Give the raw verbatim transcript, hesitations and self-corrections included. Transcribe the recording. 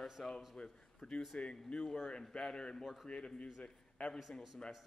Ourselves with producing newer and better and more creative music every single semester.